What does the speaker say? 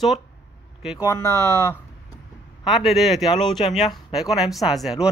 Chốt cái con HDD thì alo cho em nhá. Đấy, con này em xả rẻ luôn.